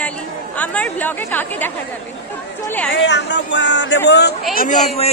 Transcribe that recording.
আমার ব্লগে কাকে দেখা যাবে? চলে আয়। আমরা দেবো। এই যে।